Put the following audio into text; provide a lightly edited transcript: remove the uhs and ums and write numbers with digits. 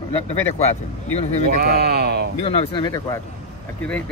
94, 1994. Uau. 1994. Aqui vem.